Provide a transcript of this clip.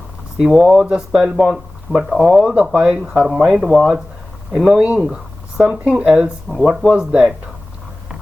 She was spellbound, but all the while her mind was annoying something else. What was that?